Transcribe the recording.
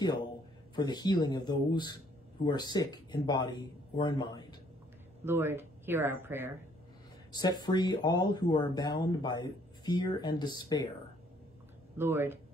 Skill for the healing of those who are sick in body or in mind. Lord, hear our prayer. Set free all who are bound by fear and despair. Lord,